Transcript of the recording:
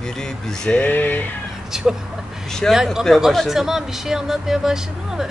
Biri bize Çok bir şey Yani ama anlatmaya başladı. tamam, bir şey anlatmaya başladım ama.